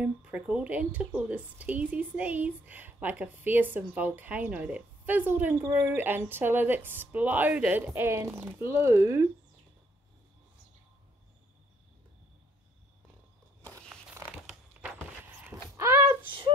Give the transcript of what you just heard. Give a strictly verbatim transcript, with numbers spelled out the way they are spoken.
Prickled and tickled a teasy sneeze like a fearsome volcano that fizzled and grew until it exploded and blew. Achoo!